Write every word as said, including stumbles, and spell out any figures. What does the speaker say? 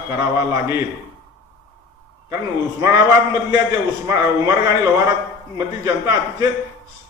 करावा लागेल. कारण उस्मानाबादमधल्या जे उस्मा उमरगा आणि लोहारामधली जनता अतिशय.